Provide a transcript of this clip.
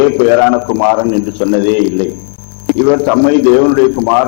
பேரான குமாரன் என்று சொன்னதே இல்லை. இவர் தம்மை தேவனுடைய குமாரன்.